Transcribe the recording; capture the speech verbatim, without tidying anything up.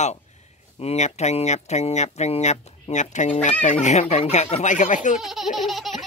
ងាប់ថងងាប់ថងងាប់ថងងាប់ងាប់ថងងាប់ថងងាប់ថងងាប់កវាយកវាយគូ។